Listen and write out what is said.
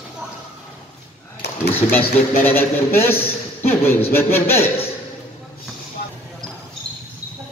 Easy basket para kay Cortez. 2 points by Cortez.